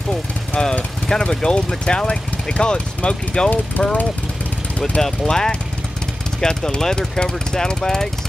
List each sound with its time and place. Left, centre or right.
0.7 s speech: centre
5.0 s speech: centre